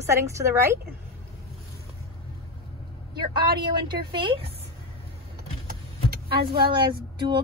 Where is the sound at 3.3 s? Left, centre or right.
Centre.